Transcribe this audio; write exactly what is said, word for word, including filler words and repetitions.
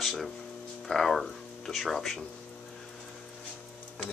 Massive power disruption.